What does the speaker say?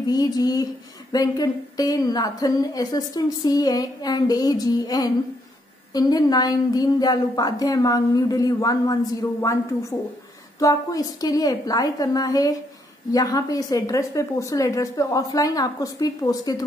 VG Venkatanathan, Assistant C&AGN, Indian 9, Deendayal Upadhyay Marg, New Delhi 110124। तो आपको इसके लिए अप्लाई करना है यहाँ पे इस एड्रेस पे, पोस्टल एड्रेस पे। ऑफलाइन आपको स्पीड पोस्ट के थ्रू।